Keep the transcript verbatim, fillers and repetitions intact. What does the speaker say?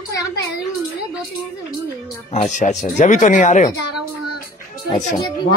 यहाँ पे दो तीन दिन से हूँ नहीं। अच्छा अच्छा, जब भी तो नहीं आ रहे हो? जा रहा हूँ वहाँ। अच्छा।